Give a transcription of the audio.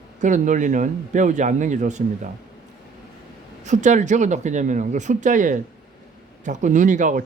그런 논리는 배우지 않는 게 좋습니다. 숫자를 적어 놓게 되면 그 숫자에 자꾸 눈이 가고.